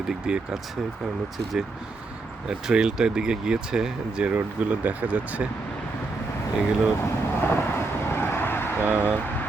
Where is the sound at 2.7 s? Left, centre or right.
Centre.